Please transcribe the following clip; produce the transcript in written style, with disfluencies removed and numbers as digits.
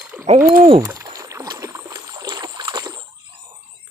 โอ้